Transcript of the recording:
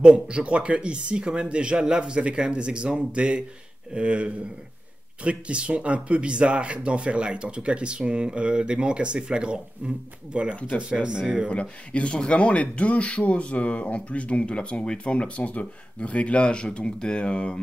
Bon, je crois que ici, quand même, déjà, là, vous avez quand même des exemples des trucs qui sont un peu bizarres dans Fairlight, en tout cas qui sont des manques assez flagrants. Voilà. Tout à fait, mais voilà. Et ce sont vraiment les deux choses, en plus donc de l'absence de waveform, l'absence de réglage donc des